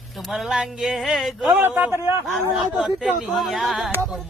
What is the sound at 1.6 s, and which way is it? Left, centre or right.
Speech, right.